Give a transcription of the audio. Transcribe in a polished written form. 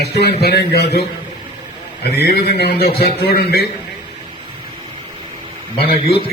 కష్టమైన పనేం కాదు. అది ఏ విధంగా ఉందో ఒకసారి చూడండి. మన యూత్.